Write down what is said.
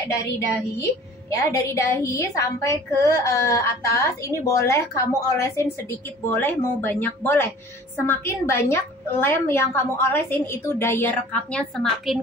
Dari dahi ya, dari dahi sampai ke atas. Ini boleh kamu olesin sedikit boleh, mau banyak boleh. Semakin banyak lem yang kamu olesin itu daya rekapnya semakin